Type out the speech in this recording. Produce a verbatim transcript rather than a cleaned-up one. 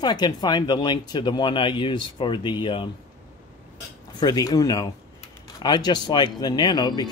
If I can find the link to the one I use for the um, for the Uno. I just like the Nano because